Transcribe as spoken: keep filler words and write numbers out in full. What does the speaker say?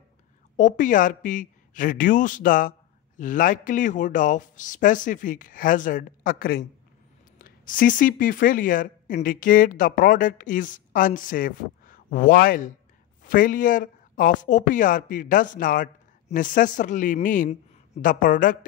O P R P reduces the likelihood of specific hazard occurring. C C P failure indicate the product is unsafe, while failure of O P R P does not necessarily mean the product